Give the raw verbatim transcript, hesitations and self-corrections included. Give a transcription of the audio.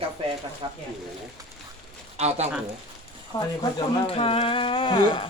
กาแฟสครับผิว เอาตั้งหู ขอบพระคุณค่ะ